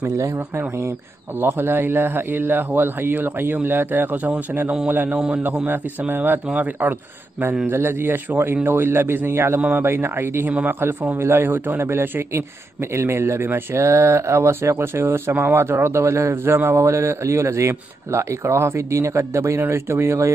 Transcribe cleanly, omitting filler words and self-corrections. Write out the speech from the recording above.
بسم الله الرحمن الرحيم. الله لا إله إلا هو الحي القيوم لا تأخذه سنة ولا نوم له ما في السماوات وما في الأرض من ذا الذي يشفع عنده إلا بإذنه يعلم ما بين أيديهم وما خلفهم ولا يحيطون بشيء من علمه إلا بما شاء وسع كرسيه السماوات والأرض ولا حفظهما وهو العلي العظيم. لا إكراه في الدين قد تبين الرشد من الغي.